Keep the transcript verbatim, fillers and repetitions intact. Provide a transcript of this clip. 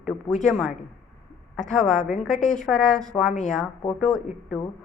ಪೂಜೆ ಮಾಡಿ ಅಥವಾ ವೆಂಕಟೇಶ್ವರ ಸ್ವಾಮಿಯ ಫೋಟೋ ಇಟ್ಟು.